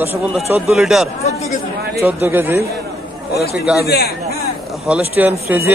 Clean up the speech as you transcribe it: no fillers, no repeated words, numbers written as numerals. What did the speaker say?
দর্শক বন্ধু, 14 litre, 14 KG একটি গাভী হলস্টেইন।